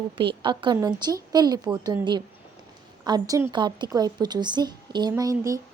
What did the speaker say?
ఊపి అక్కడి నుంచి వెళ్ళిపోతుంది. అర్జున్ కార్తీక్ వైపు చూసి ఏమైంది?